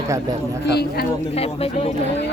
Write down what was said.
ากาศแบบนี้ครับ พี่อันแคปไปด้วย